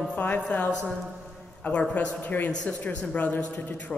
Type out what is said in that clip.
5,000 of our Presbyterian sisters and brothers to Detroit.